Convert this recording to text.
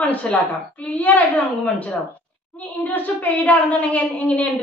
മനസ്സിലാക്കാം, ക്ലിയർ ആയിട്ട് നമുക്ക് മനസ്സിലാവും. ഇനി ഇൻട്രസ്റ്റ് പെയ്ഡ് ആണെന്നുണ്ടെങ്കിൽ എങ്ങനെ എൻട്രി?